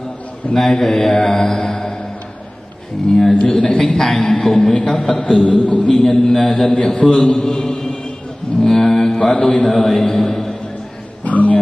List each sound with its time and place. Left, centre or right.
0.6 s mantra: centre
3.1 s mantra: centre
3.3 s a sound: left
3.8 s mantra: centre
5.4 s a sound: left; by 6.7 s centre
6.9 s mantra: centre
7.6 s chant: centre
8.8 s mantra: centre
9.4 s a sound: left
9.7 s mantra: centre
11.2 s a man's voice: left